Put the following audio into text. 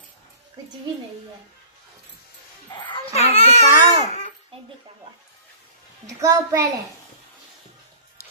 कुछ भी नहीं है। हाथ दिखाओ, दिखाओ, दिखाओ पहले।